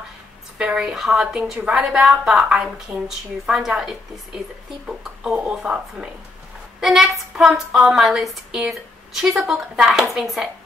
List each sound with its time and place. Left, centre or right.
0.6 s a woman's voice: centre